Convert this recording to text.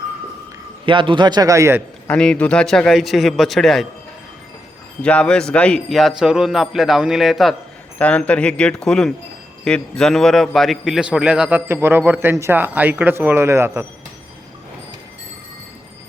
या दुधाच्या गायी आहेत आणि दुधाच्या गायीचे हे बछडे आहेत. ज्यावेळेस गायी या चरून आपल्या दावणीला येतात, त्यानंतर हे गेट खोलून हे जनावरं, बारीक पिल्ले सोडल्या जातात, ते बरोबर त्यांच्या आईकडंच वळवले जातात.